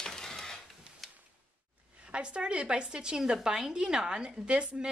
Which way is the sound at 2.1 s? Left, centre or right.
Right.